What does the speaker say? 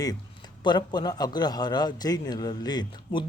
ಪರಪ್ಪನ ಅಗ್ರಹಾರ ಜೈಲಿನಲ್ಲಿ.